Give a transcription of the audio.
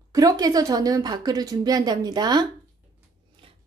그렇게 해서 저는 bark를 준비한답니다.